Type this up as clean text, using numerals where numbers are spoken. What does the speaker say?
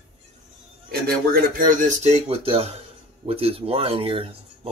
And then we're going to pair this steak with this wine here.